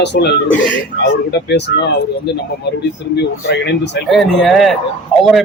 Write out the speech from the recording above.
சூழல் இருந்தது. அவர்கிட்ட பேசணும். அவர் வந்து நம்ம மறுபடியும் திரும்பி ஒன்றாக இணைந்து செயல்பட. நீங்க அவரை.